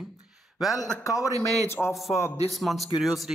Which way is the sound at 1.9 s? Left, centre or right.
Centre.